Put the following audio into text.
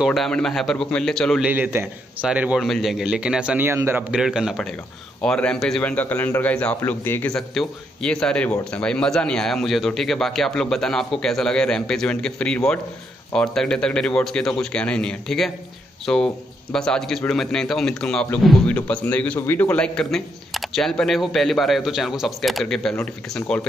100 diamond में hyper book मिल रही है, चलो ले लेते हैं, सारे रिवॉर्ड मिल जाएंगे। लेकिन ऐसा नहीं है, अंदर अपग्रेड करना पड़ेगा। और रैम्पेज इवेंट का कैलेंडर गाइस आप लोग देख ही सकते हो, ये सारे रिवॉर्ड्स हैं भाई, मज़ा नहीं आया मुझे तो, ठीक है। बाकी आप लोग बताना आपको कैसा लगा रैम्पेज इवेंट के फ्री रिवॉर्ड, और तगड़े तगड़े रिवॉर्ड्स के तो कुछ कहना ही नहीं है, ठीक है। सो बस आज की इस वीडियो में इतना ही था। उम्मीद करूँगा आप लोगों को वीडियो पसंद आएगी। सो वीडियो को लाइक कर दें, चैनल पर नए हो पहली बार आए हो तो चैनल को सब्सक्राइब करके bell notification call पे।